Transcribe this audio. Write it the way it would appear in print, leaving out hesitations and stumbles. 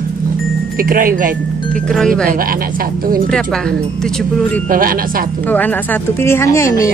Big Roy White. Big Roy White. Bawa anak satu ini. Berapa? 70.000. Bawa anak satu. Bawa anak satu. Pilihannya ini.